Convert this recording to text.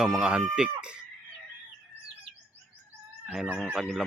Mga hantik. Ayan ang kanilang.